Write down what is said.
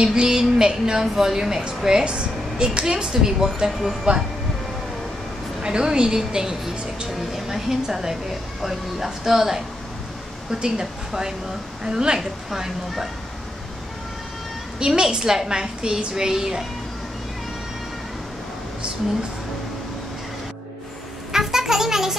Maybelline Magnum Volume Express. It claims to be waterproof, but I don't really think it is actually. And my hands are like very oily after like putting the primer. I don't like the primer, but it makes like my face very like smooth. After curling my lashes.